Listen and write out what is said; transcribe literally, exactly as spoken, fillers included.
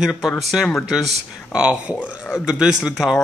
Peanut butter sandwiches, uh, the base of the tower.